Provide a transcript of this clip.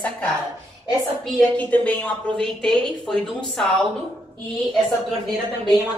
Cara. Essa pia aqui também eu aproveitei, foi de um saldo, e essa torneira também é uma